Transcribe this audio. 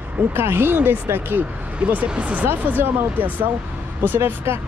Um carrinho desse daqui e você precisar fazer uma manutenção, você vai ficar